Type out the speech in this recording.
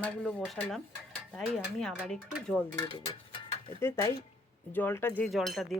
রান্নাগুলো বসালাম, তাই আমি আবার একটু জল দিয়ে দেবো এতে। তাই জলটা, যে জলটা দেবো।